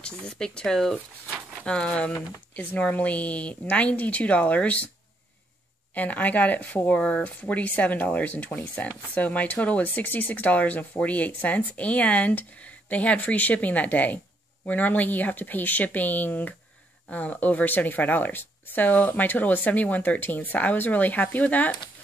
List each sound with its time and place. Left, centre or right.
0.0 s speech: centre
5.9 s speech: left